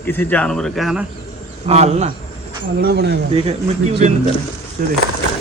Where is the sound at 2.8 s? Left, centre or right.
Right.